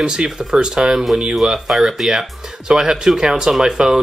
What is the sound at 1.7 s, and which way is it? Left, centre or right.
Speech, centre.